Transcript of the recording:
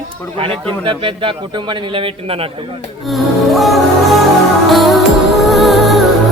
కానీ ఇంత పెద్ద కుటుంబాన్ని నిలబెట్టింది అన్నట్టు.